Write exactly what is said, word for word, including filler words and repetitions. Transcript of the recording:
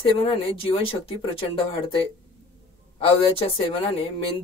सेवनाने जीवनशक्ती प्रचंड वाढते. आवळ्याच्या सेवनाने मेंदू.